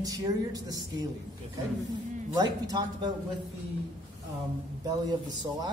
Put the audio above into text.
Anterior to the scalene, okay? Like we talked about with the belly of the psoas.